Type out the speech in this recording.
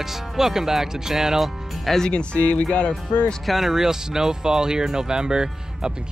Welcome back to the channel. As you can see, we got our first kind of real snowfall here in November up in